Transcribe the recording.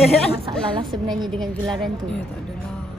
Masalah lah sebenarnya dengan gelaran tu. Ya, tak adalah.